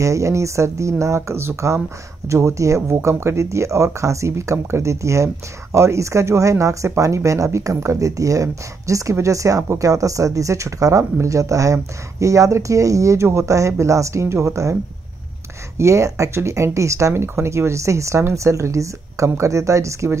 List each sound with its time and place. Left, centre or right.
0.0 s speech: right
15.8 s speech: right